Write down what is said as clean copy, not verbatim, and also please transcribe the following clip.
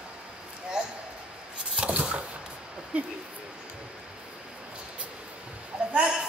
Yan. Alaglag.